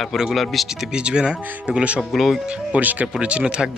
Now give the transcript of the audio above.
তারপর এগুলো আর বৃষ্টিতে ভিজবে না, এগুলো সবগুলো পরিষ্কার পরিচ্ছন্ন থাকবে।